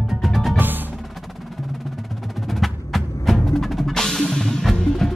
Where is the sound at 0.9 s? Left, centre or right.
Centre.